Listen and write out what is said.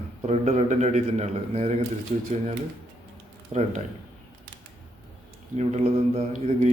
Red റെഡിന്റെ അടിയിൽ തന്നെയുള്ളത്. നേരെ ഇങ്ങ് തിരിച്ച് വെച്ച് കഴിഞ്ഞാൽ റെഡായി. ഇനി ഇവിടെ ഉള്ളത് എന്താ? ഇത് ഗ്രീൻ.